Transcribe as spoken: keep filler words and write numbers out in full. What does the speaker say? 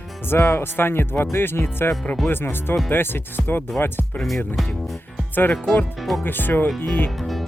За останні два тижні це приблизно сто десять сто двадцять примірників. Це рекорд поки що і.